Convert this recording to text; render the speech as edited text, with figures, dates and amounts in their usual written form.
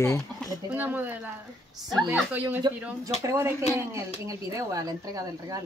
Una modelada. Sí. Un beso y un estirón. Yo creo de que en el video va la entrega del regalo.